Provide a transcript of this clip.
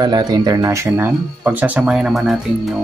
Latte International. Pagsasamahin naman natin yung